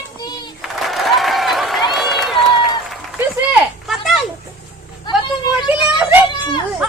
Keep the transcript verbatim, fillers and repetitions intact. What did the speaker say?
શું છે? પતંગ. પતંગ ઓછી લેવા છે?